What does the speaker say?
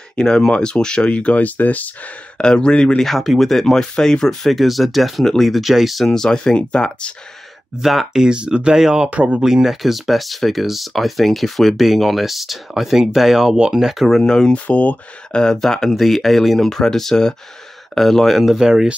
You know, might as well show you guys this. Really, really happy with it. My favorite figures are definitely the Jasons. I think they are probably NECA's best figures, I think, if we're being honest. I think they are what NECA are known for, that and the Alien and Predator line and the various